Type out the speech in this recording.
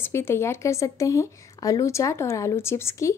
Recipe तैयार कर सकते हैं आलू चाट और आलू चिप्स की।